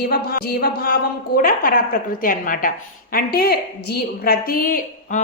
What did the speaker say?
జీవభావం కూడా పరాప్రకృతి అన్నమాట. అంటే ప్రతి